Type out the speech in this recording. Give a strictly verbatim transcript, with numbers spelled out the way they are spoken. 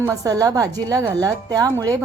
मसाला भाजीला घाला, त्यामुळे.